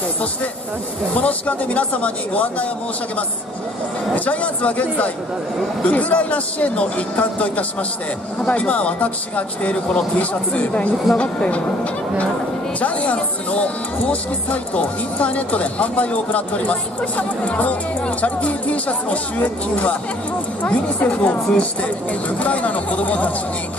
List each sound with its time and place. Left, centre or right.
1.1 s speech: left
4.1 s speech: left
12.8 s speech: left
15.1 s speech: left